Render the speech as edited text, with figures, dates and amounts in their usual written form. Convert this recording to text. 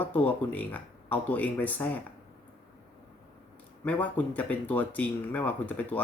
ตัวคุณเองอะเอาตัวเองไปแทรก ไม่ว่าคุณจะเป็นตัวจริง ไม่ว่าคุณจะเป็นตัว